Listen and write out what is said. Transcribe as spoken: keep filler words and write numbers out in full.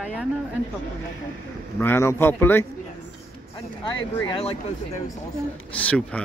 Raiano and Popoli. Raiano Popoli? Yes. I, I agree. I like both of those also. Super.